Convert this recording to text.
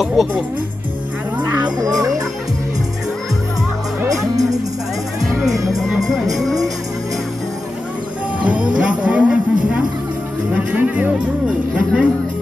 Waktunya siswa. Waktu.